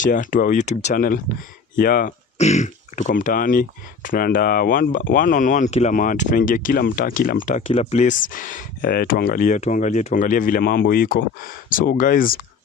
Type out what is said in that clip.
Share to our YouTube channel. Yeah, tuko mtaani, tunaenda one on one kila mahali, tunaingia kila mtaa, kila mtaa, kila place. Tuangalie, tuangalie, tuangalie vile mambo iko. So guys.